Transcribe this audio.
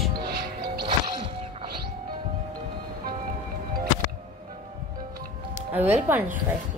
I will punish 5.